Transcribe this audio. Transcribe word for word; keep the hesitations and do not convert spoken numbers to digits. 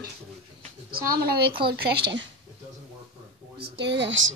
So I'm gonna record Christian. Let's do this.